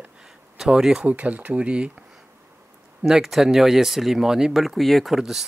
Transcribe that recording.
تاریخ و کەلتوری نەک تەنیا یە سلیمانی بەلکو یە کوردستان.